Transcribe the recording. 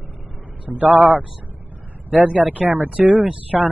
Some dogs. Dad's got a camera too. He's trying